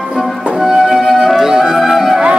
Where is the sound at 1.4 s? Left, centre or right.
Centre.